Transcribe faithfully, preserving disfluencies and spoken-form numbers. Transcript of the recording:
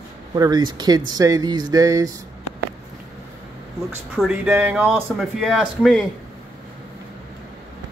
Whatever these kids say these days. Looks pretty dang awesome if you ask me.